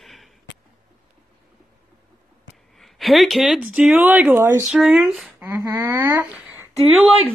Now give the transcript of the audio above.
Hey kids, do you like live streams? Mm-hmm. Do you like